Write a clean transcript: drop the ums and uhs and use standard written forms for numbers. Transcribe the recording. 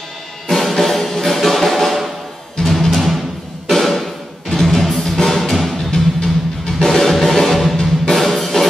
(no speech)